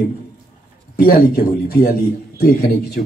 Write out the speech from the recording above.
পিয়ালিকে বলি, পিয়ালি তুই এখানে কিছু।